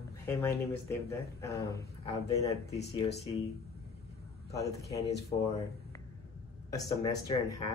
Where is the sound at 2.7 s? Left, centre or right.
Left.